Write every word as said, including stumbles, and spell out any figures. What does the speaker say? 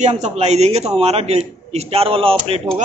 हम सप्लाई देंगे तो हमारा स्टार वाला ऑपरेट होगा।